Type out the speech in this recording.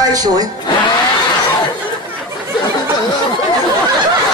Ai sui.